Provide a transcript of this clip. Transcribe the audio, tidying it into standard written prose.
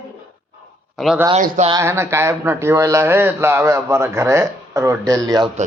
Hello guys, તો આ હે ને કાયમના ટીવાયેલા હે, એટલે હવે અમારા ઘરે રોજ ડેલી આવતા.